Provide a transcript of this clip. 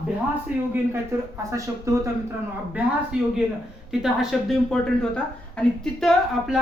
अभ्यास योगेन काय तर असा शब्द होता मित्रांनो, अभ्यास योगेन. तिथं हा शब्द इम्पॉर्टंट होता आणि तिथं आपला.